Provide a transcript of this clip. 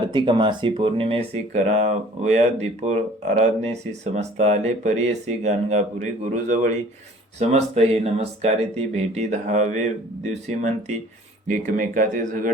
कार्तिक मासी पौर्णिमेसी करावया दीपो आराधनेसी समस्त आले परियसी गाणगापुरी गुरुजवळी. समस्त ही नमस्कारिती भेटी 10वे दिवसी म्हणती एकमेकाचे झगड.